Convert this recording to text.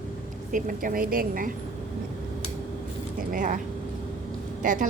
ซิปมันจะไม่เด้งนะ เห็นไหมคะ แต่ถ้า